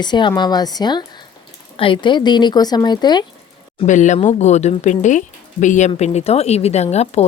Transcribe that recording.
అమావాస్య. అయితే దీనికోసం అయితే బెల్లము, గోధుమ పిండి, బియ్యం పిండితో ఈ విధంగా.